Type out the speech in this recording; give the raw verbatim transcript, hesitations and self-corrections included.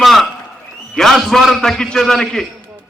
Gas భారం తగ్గించేదానికి.